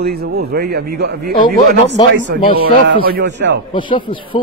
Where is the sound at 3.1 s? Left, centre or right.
Right.